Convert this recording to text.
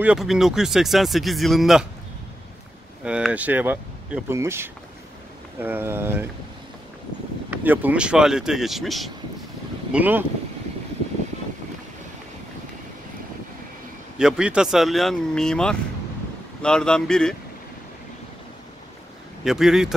Bu yapı 1988 yılında yapılmış, faaliyete geçmiş. Bunu yapıyı tasarlayan mimarlardan biri, yapıyı